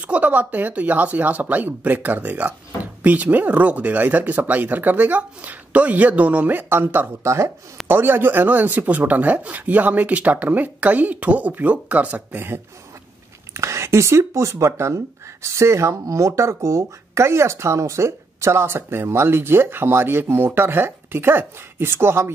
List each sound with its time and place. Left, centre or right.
0.0 s speech: right
7.2 s speech: right
13.5 s speech: right